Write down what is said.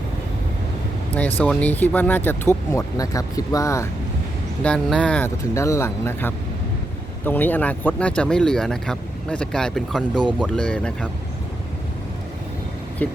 ในโซนนี้คิดว่าน่าจะทุบหมดนะครับ คิดว่า ด้านหน้าจนถึงด้านหลังนะครับ ตรงนี้อนาคตน่าจะไม่เหลือนะครับ น่าจะกลายเป็นคอนโดหมดเลยนะครับ คิด